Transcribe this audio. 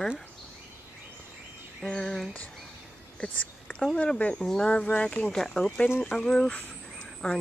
And it's a little bit nerve-wracking to open a roof on